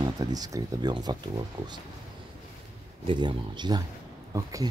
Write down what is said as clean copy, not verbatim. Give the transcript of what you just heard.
Giornata discreta, abbiamo fatto qualcosa. Vediamo oggi, dai. Ok.